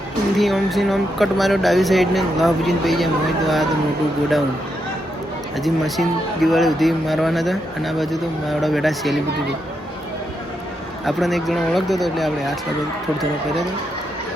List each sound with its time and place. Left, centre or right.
0.3 s speech: centre
5.6 s speech: centre
11.0 s speech: centre